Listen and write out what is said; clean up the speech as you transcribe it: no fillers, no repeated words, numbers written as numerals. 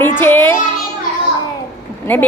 છે ને.